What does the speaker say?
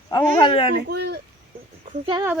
বাবু ভালো জানে। কুকুর খুঁজে খাবে।